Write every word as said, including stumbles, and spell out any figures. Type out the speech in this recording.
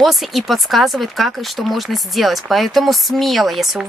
И подсказывает, как и что можно сделать. Поэтому смело, если у